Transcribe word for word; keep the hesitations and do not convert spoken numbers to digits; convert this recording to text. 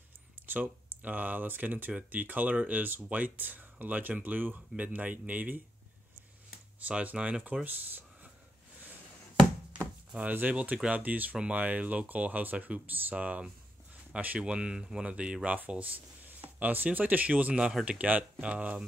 So uh, let's get into it. The color is white, legend blue, midnight navy. Size nine, of course. Uh, I was able to grab these from my local House of Hoops. Um, actually won one of the raffles. Uh, seems like the shoe wasn't that hard to get. Um,